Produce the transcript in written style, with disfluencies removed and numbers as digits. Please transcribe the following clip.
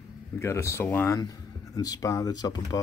We've got a salon and spa that's up above.